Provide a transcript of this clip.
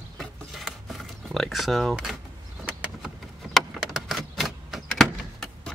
Like so.